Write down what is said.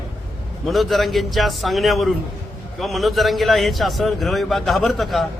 मनोज जरांगेंच्या सांगण्यावरून किंवा मनोज जरांगेला हे शासन, गृह विभाग घाबरतं का?